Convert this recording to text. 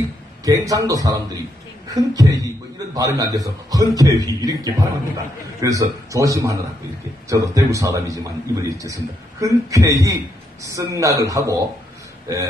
경상도 사람들이 흔쾌히 뭐 이런 발음이 안 돼서 흔쾌히 이렇게 발음합니다. 그래서 조심하느라고 이렇게 저도 대구 사람이지만 입을 이렇게 씁니다. 흔쾌히 승낙을 하고.